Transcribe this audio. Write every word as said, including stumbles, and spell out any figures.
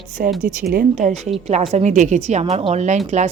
Sir যে ছিলেন, তার সেই ক্লাস আমি দেখেছি। আমার অনলাইন ক্লাস।